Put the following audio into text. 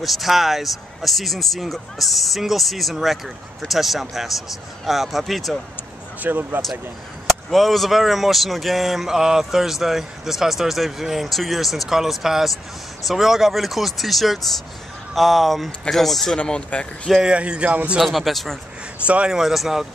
Which ties a single season record for touchdown passes. Papito, share a little bit about that game. Well, it was a very emotional game Thursday, this past Thursday being 2 years since Carlos passed. So we all got really cool T-shirts. I got one too, and I'm on the Packers. Yeah, he got one too. That was my best friend. So anyway, that's not